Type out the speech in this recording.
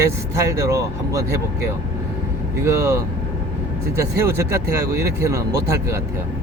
제 스타일대로 한번 해볼게요. 이거 진짜 새우젓 같아 가지고 이렇게는 못할 것 같아요.